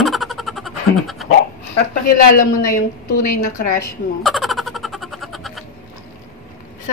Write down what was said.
At pakilala mo na yung tunay na crush mo.